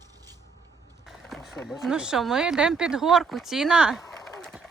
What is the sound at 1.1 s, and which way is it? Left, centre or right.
Speech, centre.